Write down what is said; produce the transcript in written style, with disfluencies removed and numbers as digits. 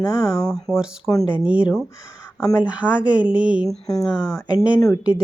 ಒರೆಸ್ಕೊಂಡೆ ನೀರು. ಆಮೇಲೆ ಹಾಗೆ ಇಲ್ಲಿ ಎಣ್ಣೆನೂ ಇಟ್ಟಿದ್ದೆ.